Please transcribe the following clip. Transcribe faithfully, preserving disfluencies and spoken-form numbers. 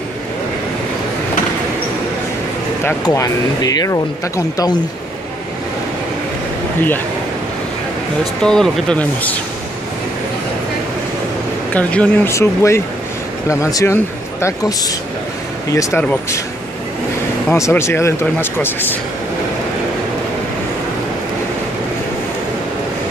Taco and Beer o Taco Town. Y ya. Es todo lo que tenemos. Carl Junior, Subway, La Mansión, tacos y Starbucks. Vamos a ver si adentro hay más cosas.